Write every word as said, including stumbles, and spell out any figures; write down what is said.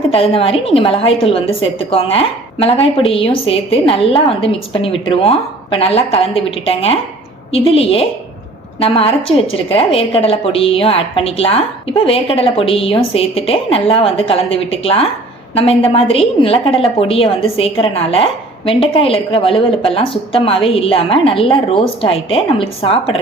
தகுந்த மாதிரி நீங்கள் மிளகாய்த்தூள் வந்து சேர்த்துக்கோங்க. மிளகாய் பொடியையும் சேர்த்து நல்லா வந்து மிக்ஸ் பண்ணி விட்டுருவோம். இப்போ நல்லா கலந்து விட்டுட்டேங்க. இதுலேயே நம்ம அரைச்சி வச்சிருக்கிற வேர்க்கடலை பொடியையும் ஆட் பண்ணிக்கலாம். இப்போ வேர்க்கடலை பொடியையும் சேர்த்துட்டு நல்லா வந்து கலந்து விட்டுக்கலாம். நம்ம இந்த மாதிரி நிலக்கடலை பொடியை வந்து சேர்க்கறனால வெண்டைக்காயில் இருக்கிற வலுவலுப்பெல்லாம் சுத்தமாகவே இல்லாமல் நல்லா ரோஸ்ட் ஆகிட்டு நம்மளுக்கு சாப்பிட்ற.